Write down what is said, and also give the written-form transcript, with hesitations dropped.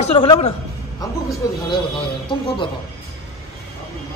रख लो ना। हमको किसको दिखाना है बताओ यार, तुम खुद बताओ।